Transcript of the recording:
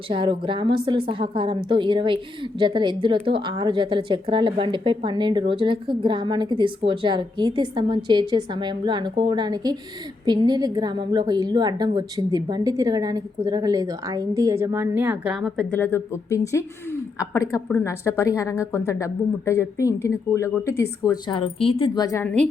గ్రామస్తుల సహకారంతో 20 జతల ఎద్దులతో 6 జతల చక్రాల బండిపై 12 రోజులకు గ్రామానికి తీసుకువచ్చారు. కీర్తి స్తంభం చేర్చే సమయంలో అనుకోవడానికి పిన్నెల్లి గ్రామంలో ఒక ఇల్లు అడ్డం వచ్చింది. బండి తిరగడానికి కుదరలేదు. ఆ ఇంటి యజమానిని ఆ గ్రామ పెద్దలతో ఒప్పించి అప్పటికప్పుడు నష్టపరిహారంగా కొంత డబ్బు ముట్టజెప్పి ఇంటిని కూలగొట్టి తీసుకువచ్చారు. కీర్తి ధ్వజాన్ని.